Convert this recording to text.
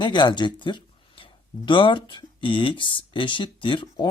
Ne gelecektir? 4x eşittir.